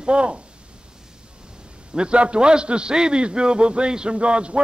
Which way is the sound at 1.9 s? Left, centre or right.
Right.